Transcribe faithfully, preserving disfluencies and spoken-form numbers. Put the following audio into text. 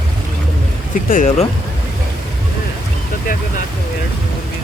ಸಿಗ್ತಾ ಇದೆ ಬ್ರೋ?